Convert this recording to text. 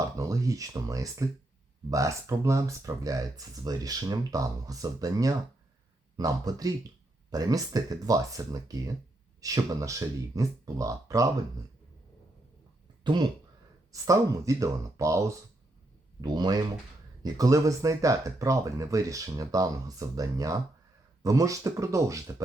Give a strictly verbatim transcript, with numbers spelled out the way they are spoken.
Гарно логічно мислить, без проблем справляється з вирішенням даного завдання. Нам потрібно перемістити два сірники, щоб наша рівність була правильною. Тому ставимо відео на паузу, думаємо, і коли ви знайдете правильне вирішення даного завдання, ви можете продовжити.